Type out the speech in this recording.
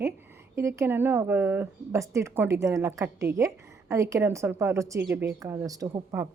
ಇದಕ್ಕೆ ನಾನು ಬಸ್ದಿಟ್ಕೊಂಡಿದ್ದೇನಲ್ಲ ಕಟ್ಟಿಗೆ, ಅದಕ್ಕೆ ನಾನು ಸ್ವಲ್ಪ ರುಚಿಗೆ ಬೇಕಾದಷ್ಟು ಉಪ್ಪು.